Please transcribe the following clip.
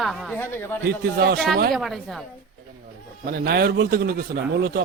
ফিরতে যাওয়ার সময় মানে নায়র বলতে কোনো কিছু না, মূলত।